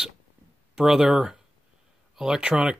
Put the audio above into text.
Brother electronic